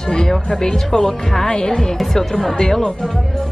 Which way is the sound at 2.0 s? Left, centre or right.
Centre.